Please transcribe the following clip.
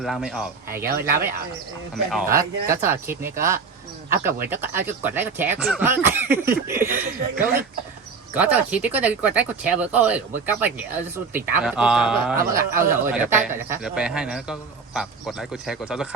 ล่าไม่ออก ไอ้เดี๋ยวเราไม่ออก ไม่ออก ก็สำหรับคลิปนี้ก็เอากับเหมือนก็เอาจะกดไลค์กดแชร์กูก็สำหรับคลิปนี้ก็จะกดไลค์กดแชร์มันก็ไปเนี่ยติดตามเอาเดี๋ยวตั้งก่อนนะครับ เดี๋ยวไปให้นะก็ฝากกดไลค์กดแชร์กด subscribe.